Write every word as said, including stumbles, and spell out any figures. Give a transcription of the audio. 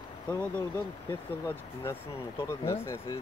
Tarafa doğru dön. Kes azıcık dinlensin, motor da dinlensin.